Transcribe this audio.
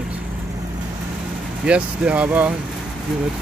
Yes, they have a unit.